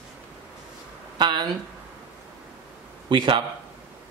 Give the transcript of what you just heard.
And we have